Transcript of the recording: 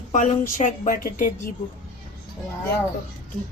পালং শাক বাটাটা দিব। দেখো। কি।